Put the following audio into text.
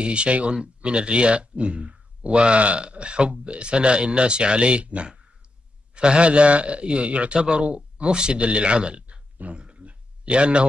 شيء من الرياء وحب ثناء الناس عليه، نعم. فهذا يعتبر مفسدا للعمل، لأنه